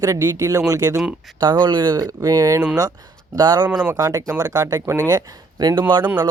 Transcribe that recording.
இருக்கிற டீட்டெயிலில் உங்களுக்கு எதுவும் தகவல் வேணும்னா தாராளமாக நம்ம கான்டாக்ட் நம்பரை கான்டாக்ட் பண்ணுங்கள். ரெண்டு மாடும் நல்ல.